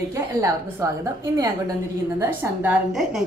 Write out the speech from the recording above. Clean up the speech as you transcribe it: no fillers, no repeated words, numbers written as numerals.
എല്ലാവർക്കും സ്വാഗതം. ഇന്ന് ഞാൻ കൊണ്ടുവന്നിരിക്കുന്നത് ഷന്താറിന്റെ.